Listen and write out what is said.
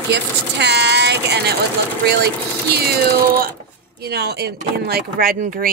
Gift tag, and it would look really cute, you know, in like red and green.